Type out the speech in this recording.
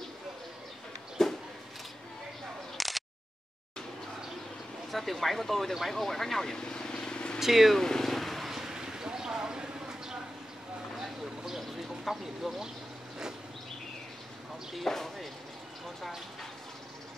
Sao tiếng máy của tôi, tiếng máy của ông lại khác nhau nhỉ? Chill. Ừ, mà công nhận Duy không tóc nhìn thương quá. Có một tí có vẻ ngon tai.